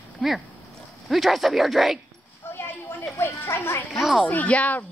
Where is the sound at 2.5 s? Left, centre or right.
Left.